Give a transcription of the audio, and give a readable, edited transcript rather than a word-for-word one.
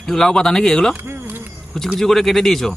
লাউ পাতা নাকি এগুলো? কুচি কুচি করে কেটে দিয়েছো।